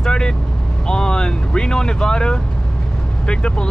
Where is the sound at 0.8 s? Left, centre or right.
Centre.